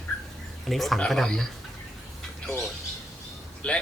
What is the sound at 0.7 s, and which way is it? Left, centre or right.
Speech, centre.